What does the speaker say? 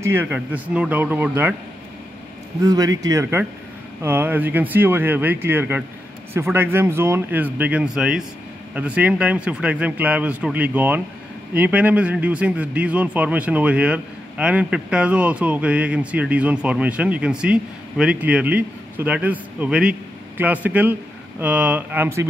Clear cut, this is no doubt about that. This is very clear cut. As you can see over here, very clear cut. Cefotaxime zone is big in size. At the same time, cefotaxime clav is totally gone. Imipenem is inducing this D zone formation over here, and in piptazo also, okay, you can see a D zone formation. You can see very clearly. So that is a very classical AmpC.